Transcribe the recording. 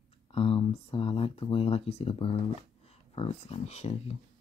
So I like the way, like you see the bird first. Let me show you.